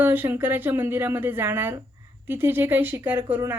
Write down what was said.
शंकराच्या मंदिरामध्ये जाणार, तिथे जे काही शिकार करून.